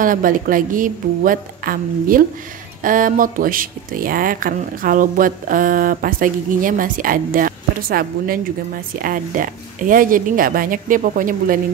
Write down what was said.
Malah balik lagi buat ambil mouthwash gitu ya, karena kalau buat pasta giginya masih ada, persabunan juga masih ada ya, jadi nggak banyak deh pokoknya bulan ini.